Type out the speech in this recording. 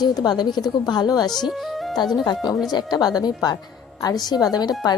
যেহেতু বাদামি খেতে খুব ভালোবাসি, তার জন্য কাকিমা বলেছে একটা বাদামি পার। আর সেই বাদামিটা।